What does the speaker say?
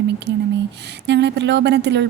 ക്ഷമിക്കണമേ. ഞങ്ങളെ പ്രലോഭനത്തിൽ.